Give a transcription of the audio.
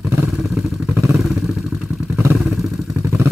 (no speech)